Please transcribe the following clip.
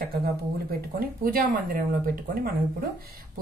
చక్కగా పువ్వులు పెట్టుకొని పూజా మందిరంలో పెట్టుకొని మనం ఇప్పుడు.